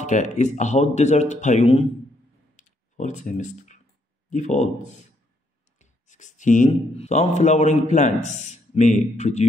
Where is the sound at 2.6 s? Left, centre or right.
Left.